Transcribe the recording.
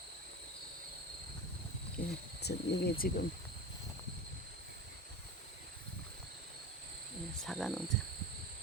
예, 이게 지금 사과농장.